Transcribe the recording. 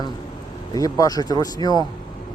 Їбашить русню.